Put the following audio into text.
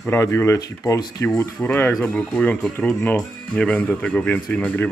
W radiu leci polski utwór, a jak zablokują, to trudno, nie będę tego więcej nagrywał.